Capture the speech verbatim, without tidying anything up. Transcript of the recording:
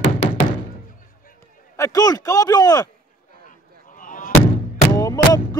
Hey Koen, kom op jongen! Kom op.